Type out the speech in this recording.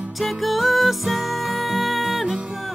Tickle Santa Claus.